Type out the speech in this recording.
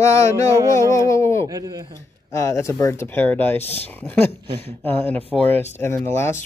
No, whoa, whoa, whoa, whoa, whoa. That's a bird to paradise in a forest. And then the last